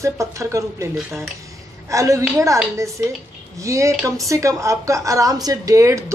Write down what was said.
से पत्थर का रूप ले लेता है। एलोवेरा डालने से ये कम से कम आपका आराम से 1.5-2